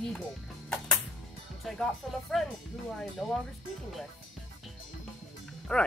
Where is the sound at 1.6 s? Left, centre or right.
Centre.